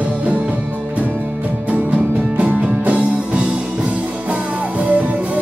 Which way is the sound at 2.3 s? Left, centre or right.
Right.